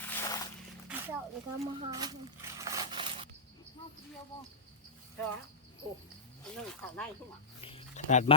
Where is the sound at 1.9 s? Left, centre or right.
Centre.